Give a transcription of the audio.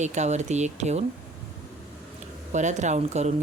एकावरती एक ठेवून परत राऊंड करून.